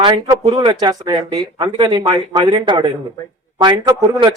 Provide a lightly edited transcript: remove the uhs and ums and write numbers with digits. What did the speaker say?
మా ఇంట్లో పురుగులు వచ్చేస్తున్నాయండి, అందుకని మా ఎదురింటి ఆవిడ మా ఇంట్లో పురుగులు.